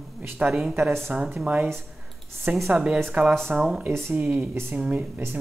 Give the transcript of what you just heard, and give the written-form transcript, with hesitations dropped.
Estaria interessante, mas sem saber a escalação, esse